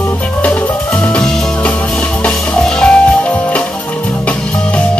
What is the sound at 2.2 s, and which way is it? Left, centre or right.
Music, centre.